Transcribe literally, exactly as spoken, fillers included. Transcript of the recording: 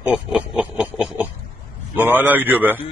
Oh oh oh oh oh oh. Lan hala gidiyor be.